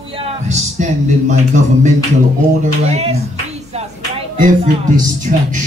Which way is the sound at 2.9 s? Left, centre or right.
Right.